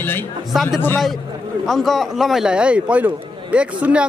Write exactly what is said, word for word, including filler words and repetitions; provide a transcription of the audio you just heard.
शान्तिपुरलाई अङ्क लमाइलाई है। पहिलो एक शून्य।